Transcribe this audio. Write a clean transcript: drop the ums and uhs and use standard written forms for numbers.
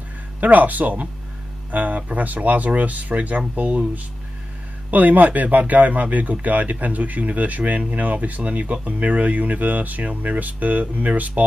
There are some. Professor Lazarus, for example, who's, well, he might be a bad guy, he might be a good guy, depends which universe you're in. You know, obviously then you've got the Mirror universe, you know, Mirror Spawn.